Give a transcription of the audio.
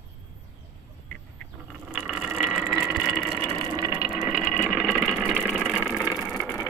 (no speech)